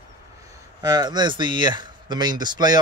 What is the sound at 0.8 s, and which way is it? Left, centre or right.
Speech, centre.